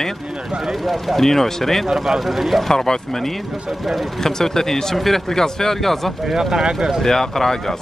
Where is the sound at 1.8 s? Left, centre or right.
Centre.